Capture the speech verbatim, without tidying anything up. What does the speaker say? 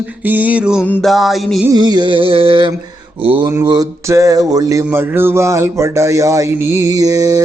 இருந்தாய் நீயே, உன் உற்ற ஒளி மழுவால் படையாய் நீயே.